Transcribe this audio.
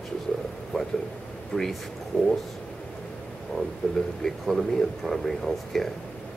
Which is quite a brief course on political economy and primary health care.